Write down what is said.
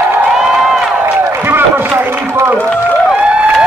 Give it up for Shaheed, folks.